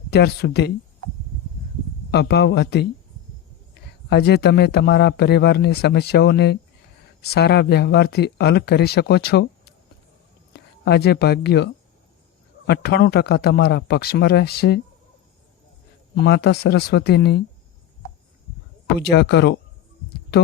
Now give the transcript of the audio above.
અત્યાર સુધી અભાવ હતી. આજે તમે તમારા પરિવારની સમસ્યાઓને સારા વ્યવહારથી હલ કરી શકો છો. આજે ભાગ્ય 98% તમારા પક્ષમાં રહેશે. માતા સરસ્વતીની પૂજા કરો. તો.